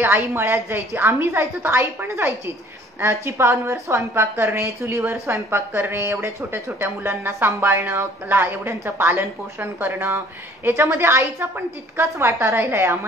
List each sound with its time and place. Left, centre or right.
0.0 s a woman's voice: right